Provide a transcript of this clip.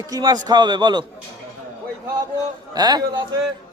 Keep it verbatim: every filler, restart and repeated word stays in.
কি মাছ খাওয়াবে বলো? হ্যাঁ।